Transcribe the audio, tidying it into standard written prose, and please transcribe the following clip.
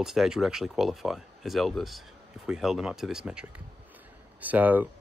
Stage would actually qualify as elders if we held them up to this metric. So